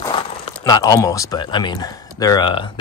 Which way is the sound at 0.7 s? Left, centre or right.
Centre.